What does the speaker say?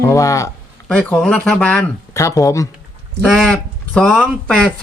เพราะว่า ไปของรัฐบาล ครับผม แต่2 8